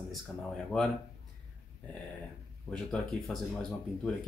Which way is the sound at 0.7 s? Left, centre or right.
Centre.